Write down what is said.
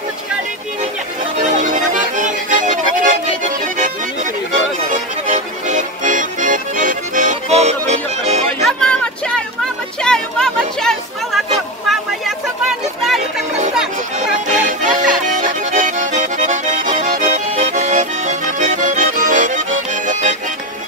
Люби меня. А мама чаю, мама чаю, мама чаю с молоком. Мама, я сама не знаю, как расстаться с дураком. Пока.